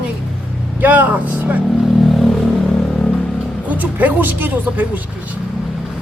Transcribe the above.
얘기. 야, 씨발. 고추 150개 줬어, 150개.